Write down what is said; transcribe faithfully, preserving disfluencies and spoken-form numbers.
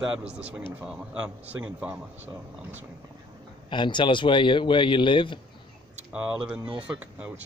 Dad was the swinging farmer, um, singing farmer, so I'm the swinging farmer. And tell us where you where you live. Uh, I live in Norfolk, uh, which